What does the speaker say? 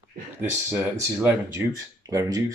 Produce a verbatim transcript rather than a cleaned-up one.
This, uh, this is lemon juice. Lemon juice.